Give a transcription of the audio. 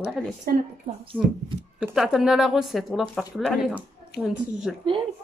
الله عليك. سنة classe. دوك تعطينا la recette ولا تبارك الله عليها نسجل.